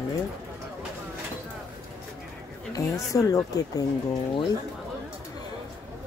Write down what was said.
Eso es lo que tengo hoy.